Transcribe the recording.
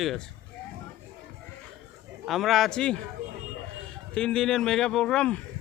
ঠিক আছে, আমরা আছি 3 দিনের মেগা প্রোগ্রাম।